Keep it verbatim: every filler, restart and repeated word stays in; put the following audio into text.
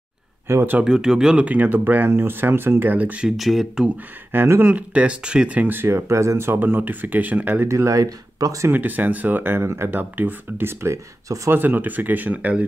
Hey, what's up YouTube? You're looking at the brand new Samsung Galaxy J two, and we're going to test three things here: presence of a notification L E D light, proximity sensor, and an adaptive display. So first, the notification L E D.